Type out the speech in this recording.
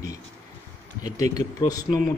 এতেকে প্ৰশ্ন।